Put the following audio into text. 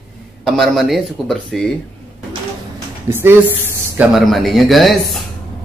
Kamar mandinya cukup bersih. This is kamar mandinya, guys.